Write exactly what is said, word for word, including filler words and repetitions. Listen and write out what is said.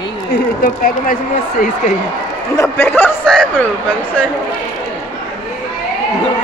Então pega mais uma cesca aí. Não, pega você, bro. Pega você.